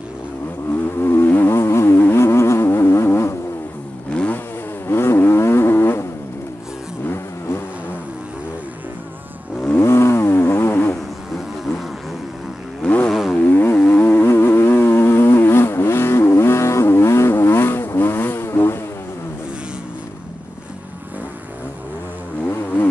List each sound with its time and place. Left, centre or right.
1.0 s a sound: left
1.5 s music: left
4.8 s vehicle: left
7.1 s vehicle: left
9.8 s motorcycle: left
12.8 s vehicle: left
13.1 s motorcycle: centre
13.4 s a sound: left
14.2 s vehicle: left